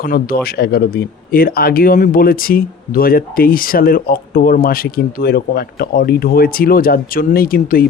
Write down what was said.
এখনও 10-11 দিন। এর আগেও আমি বলেছি 2023 সালের অক্টোবর মাসে কিন্তু এরকম একটা অডিট হয়েছিল, যার জন্যেই কিন্তু এই